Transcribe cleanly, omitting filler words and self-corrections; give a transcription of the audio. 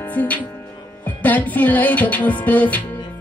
That feel like up my spliff.